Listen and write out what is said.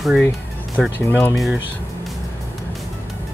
Free, 13 millimeters.